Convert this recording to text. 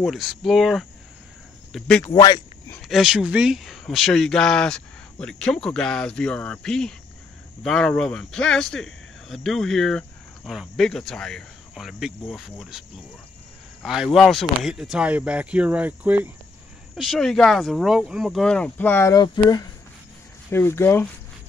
Ford Explorer, the big white SUV. I'm gonna show you guys what the chemical guys VRRP, vinyl rubber and plastic, do here on a bigger tire on a big boy Ford Explorer. All right, we're also gonna hit the tire back here right quick. Let's show you guys the rope. I'm gonna go ahead and apply it up here. Here we go.